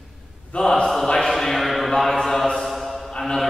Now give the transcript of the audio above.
Thus, the lectionary provides us another